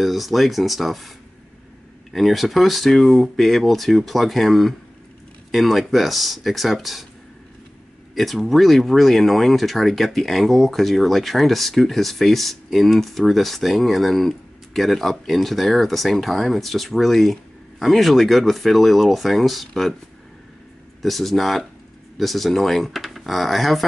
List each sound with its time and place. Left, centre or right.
0.0 s speech: centre
2.1 s speech: centre
8.1 s speech: centre
21.0 s speech: centre